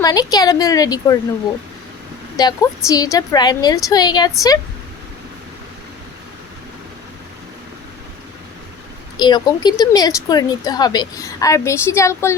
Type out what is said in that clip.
মানে caramel ready করে নেব। দেখো চিনিটা প্রায় মেল্ট হয়ে গেছে। এরকম কিন্তু মেল্ট করে নিতে হবে, আর বেশি জাল করলে।